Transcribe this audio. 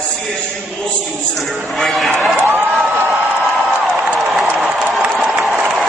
CSU Wolstein Center right now.